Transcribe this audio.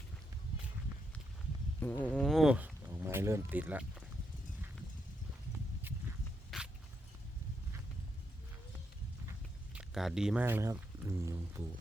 โอ้ดอกไม้เริ่มติดละ อากาศดีมากนะครับนี่หลวงปู่